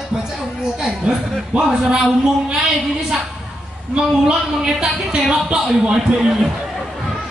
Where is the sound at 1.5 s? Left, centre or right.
Centre.